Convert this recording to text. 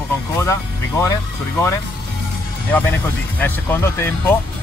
Con Coda, rigore su rigore, e va bene così. Nel secondo tempo